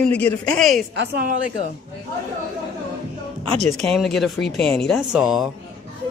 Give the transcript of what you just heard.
To get a hey, assalamu alaikum. I just came to get a free panty, that's all.